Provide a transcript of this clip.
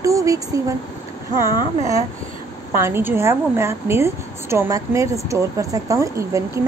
2 weeks even. हाँ, मैं पानी जो है वो मैं अपनी स्टोमक में रिस्टोर कर सकता हूँ, इवन कि।